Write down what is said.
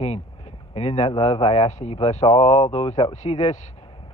And in that love, I ask that you bless all those that see this.